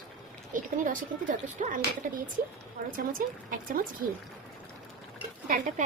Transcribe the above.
এইটুকুনি রসে কিন্তু যথেষ্ট। আমি যতটা দিয়েছি, বড় চামচে 1 চামচ ঘি। ডালটা প্রায়।